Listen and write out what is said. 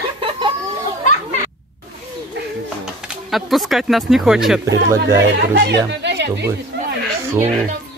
Отпускать нас не хочет. Предлагает друзьям, чтобы шоу.